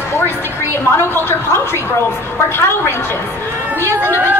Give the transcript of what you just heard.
Forests to create monoculture palm tree groves or cattle ranches. We as individuals